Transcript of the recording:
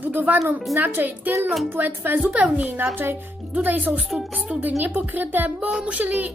Zbudowaną inaczej tylną płetwę, zupełnie inaczej. Tutaj są study niepokryte, bo musieli.